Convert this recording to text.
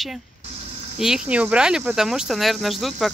И их не убрали, потому что, наверное, ждут, пока